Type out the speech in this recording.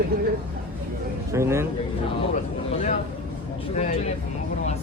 저희는 출근길에 밥 먹으러.